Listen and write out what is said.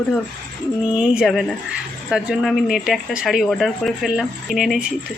ওর নিয়েই যাবে না। তার জন্য আমি নেটে একটা শাড়ি অর্ডার করে ফেললাম, কিনে এনেছি। তো।